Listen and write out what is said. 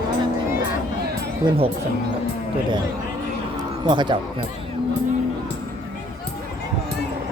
16,000สำหรับตัวแดง ว่าเขาเจ้านะครับ